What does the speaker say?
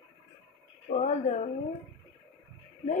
बोल दो। नहीं।